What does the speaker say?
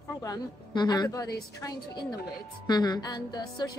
Program, everybody is trying to innovate and searching.